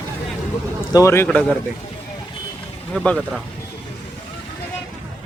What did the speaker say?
तवर इकडं गर्दी, हे बघत राहा.